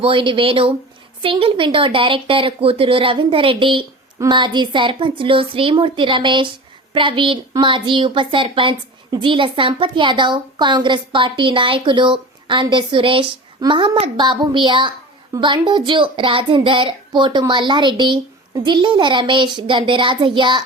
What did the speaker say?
Boini Venu, single window director కూతురు రవీందర్ రెడ్డి, మాజీ సర్పంచ్లు శ్రీమూర్తి రమేష్, ప్రవీణ్, మాజీ ఉప సర్పంచ్ జీల సంపత్ యాదవ్, కాంగ్రెస్ పార్టీ నాయకులు అందె సురేష్, మహమ్మద్ బాబు మియా, బండోజు రాజేందర్, పోటు మల్లారెడ్డి, జిల్లేల రమేష్, గందె రాజయ్య,